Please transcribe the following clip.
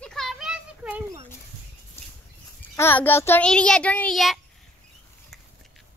The car has a green one. Girls, don't eat it yet. Don't eat it yet.